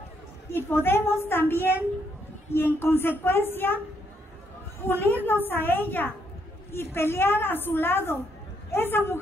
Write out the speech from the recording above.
Y podemos también, y en consecuencia, unirnos a ella y pelear a su lado. Esa mujer.